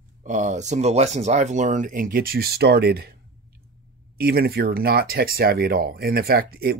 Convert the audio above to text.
Some of the lessons I've learned and get you started, even if you're not tech savvy at all. And in fact, it